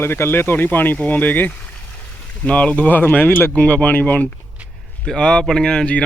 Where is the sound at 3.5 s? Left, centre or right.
Centre.